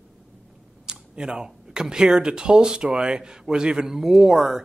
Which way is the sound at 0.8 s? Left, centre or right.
Centre.